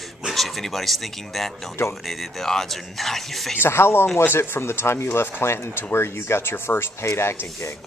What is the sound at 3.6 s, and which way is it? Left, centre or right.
Speech, left.